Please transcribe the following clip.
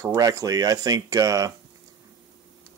Correctly. I think.